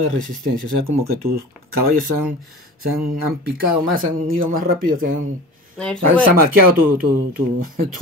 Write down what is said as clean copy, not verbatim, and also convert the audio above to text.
De resistencia. O sea, como que tus caballos han picado más, han ido más rápido que han zamaqueado tu.